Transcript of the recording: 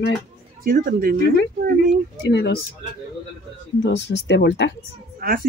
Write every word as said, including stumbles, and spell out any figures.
nueve. ciento treinta y nueve. Uh-huh. Tiene dos, dos este, voltajes. Ah, sí.